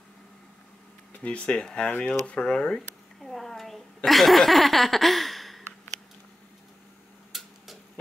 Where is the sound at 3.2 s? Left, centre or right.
Centre.